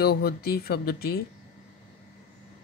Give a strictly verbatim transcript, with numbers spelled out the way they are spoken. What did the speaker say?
ঔষধি শব্দটি।